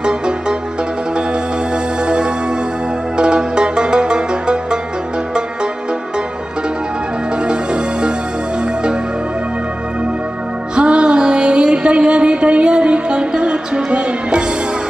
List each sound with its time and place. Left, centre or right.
3.2 s music: right
7.4 s music: right
10.8 s music: right